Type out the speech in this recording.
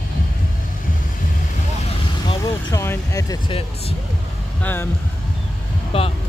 I will try and edit it, but